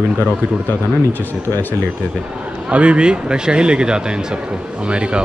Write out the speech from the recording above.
इनका रॉकेट उड़ता था ना नीचे से, तो ऐसे लेटते थे। अभी भी रशिया ही लेके जाता है इन सबको, अमेरिका।